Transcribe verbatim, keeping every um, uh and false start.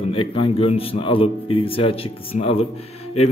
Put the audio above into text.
Ekran görüntüsünü alıp bilgisayar çıktısını alıp